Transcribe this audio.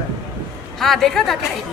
हाँ, देखा था क्या?